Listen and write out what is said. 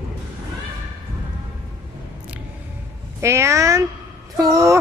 En, to.